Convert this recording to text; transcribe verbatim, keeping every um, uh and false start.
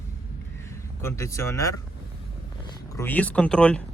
Кондиціонер, круїз-контроль.